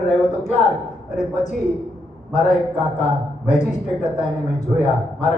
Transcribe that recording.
રહ્યો હતો ક્લાર્ક. અને પછી મારા એક કાકા મેજિસ્ટ્રેટ હતા, એને મેં જોયા. મારા.